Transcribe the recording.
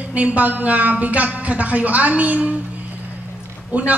Naimbag nga bigat kadakayo amin. Una.